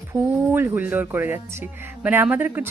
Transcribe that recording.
ফুল হুল্লোড় করে যাচ্ছি। মানে আমাদের।